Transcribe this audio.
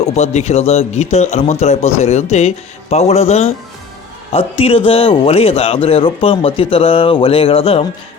ಉಪಾಧ್ಯಕ್ಷರಾದ ಗೀತಾ ಹನುಮಂತರಾಯಪ್ಪ ಸೇರಿದಂತೆ ಪಾವಗಡದ ಹತ್ತಿರದ ವಲಯದ, ಅಂದರೆ ರೊಪ್ಪ ಮತ್ತಿತರ ವಲಯಗಳಾದ.